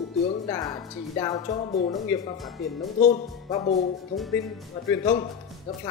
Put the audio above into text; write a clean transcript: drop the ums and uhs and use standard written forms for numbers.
Thủ tướng đã chỉ đạo cho Bộ Nông nghiệp và Phát triển Nông thôn và Bộ Thông tin và Truyền thông.